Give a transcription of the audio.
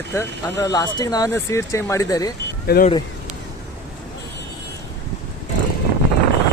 ಅಂದ್ರೆ ಲಾಸ್ಟಿಗೆ ನಾನು ಸೀಟ್ ಚೇಂಜ್ ಮಾಡಿದ್ದೆ ರೀ. ಇಲ್ಲಿ ನೋಡ್ರಿ.